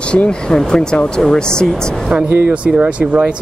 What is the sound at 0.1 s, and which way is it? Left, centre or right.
Speech, centre.